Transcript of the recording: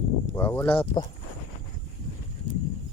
Wala pa.